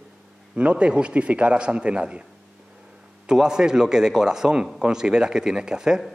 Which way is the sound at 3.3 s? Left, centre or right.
Centre.